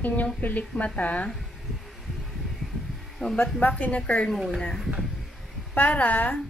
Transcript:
Inyong pilik mata. So, ba't ba kina-curl muna? Para